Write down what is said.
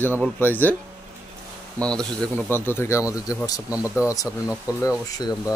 Reasonable প্রাইসে বাংলাদেশের যে কোনো প্রান্ত থেকে আমাদের যে হোয়াটসঅ্যাপ নাম্বার দেওয়া আছে, আপনি নক করলে অবশ্যই আমরা।